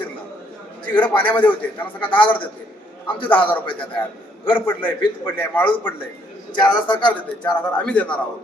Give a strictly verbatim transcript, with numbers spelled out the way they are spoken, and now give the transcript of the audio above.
शिरलं. जी घरं पाण्यामध्ये होते त्यांना सरकार दहा हजार देते, आमचे दहा हजार रुपये त्यात ॲड. घर पडलंय, भिंत पडले, माळून पडलंय, चार हजार सरकार देते, चार हजार आम्ही देणार आहोत.